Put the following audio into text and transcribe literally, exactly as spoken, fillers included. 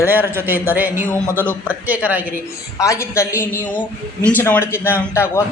ಗೆಳೆಯರ ಜೊತೆ ಇದ್ದರೆ ನೀವು ಮೊದಲು ಪ್ರತ್ಯೇಕರಾಗಿರಿ. ಹಾಗಿದ್ದಲ್ಲಿ ನೀವು ಮಿಂಚಿನ ಹೊಡೆತದಿಂದ ಉಂಟಾಗುವ.